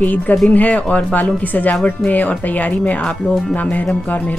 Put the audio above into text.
ईद का दिन है और बालों की सजावट में और तैयारी में आप लोग नामहरम का और।